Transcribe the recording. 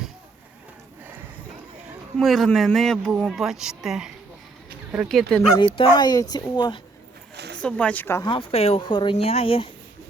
Мирне небо, бачите, ракети не літають. О, собачка гавкає, охороняє.